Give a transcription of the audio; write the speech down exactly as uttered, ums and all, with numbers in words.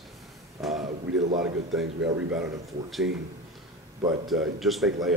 Uh, we did a lot of good things. We out-rebounded them fourteen, but uh, just make layups.